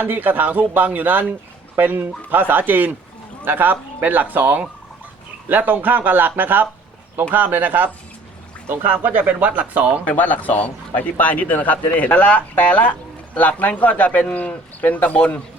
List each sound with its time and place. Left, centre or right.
0.0 s speech: right
8.6 s speech: right
8.9 s speech: right
10.1 s a man's voice: left